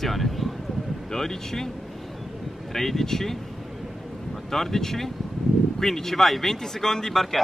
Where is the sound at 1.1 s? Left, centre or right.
Centre.